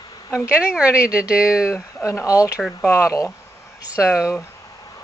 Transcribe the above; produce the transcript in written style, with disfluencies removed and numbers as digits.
I'm getting ready to do an altered bottle, so.